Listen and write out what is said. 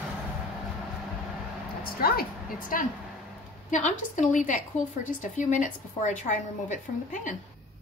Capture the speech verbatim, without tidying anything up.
It's dry. It's done. Now I'm just gonna leave that cool for just a few minutes before I try and remove it from the pan.